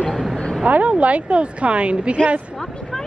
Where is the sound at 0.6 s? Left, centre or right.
Right.